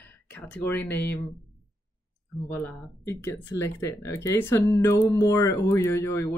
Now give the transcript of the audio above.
Category name, and voila, it gets selected. Okay, so no more, oh, yo, yo,